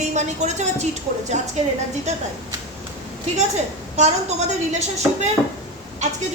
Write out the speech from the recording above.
বেইমানি করেছে বা চিট করেছে। আজকের এনার্জিটা তাই, ঠিক আছে? কারণ তোমাদের রিলেশনশিপের আজকে।